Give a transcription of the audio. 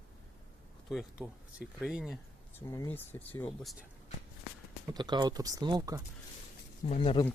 Хто і хто в цій країні, в цьому місті, в цій області. Отака от обстановка у мене.